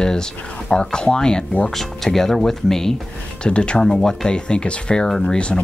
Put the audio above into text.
Is our client works together with me to determine what they think is fair and reasonable.